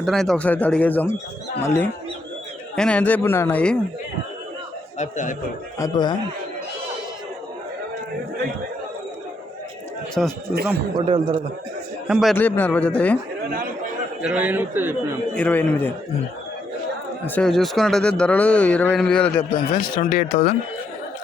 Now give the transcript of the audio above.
అయితే ఒకసారి అయితే అడిగేద్దాం మళ్ళీ. నేను ఎంత చెప్పినా అయ్యి? అయిపోయా. సో చూద్దాం హోటల్ తర్వాత. ఏం బా, ఎట్లా చెప్పినారు బడ్జెట్ అయ్యి? 28 చెప్పినాం. 28. సో చూసుకున్నట్టయితే ధరలు 28,000 చెప్తాను ఫ్రెండ్స్, 28,000.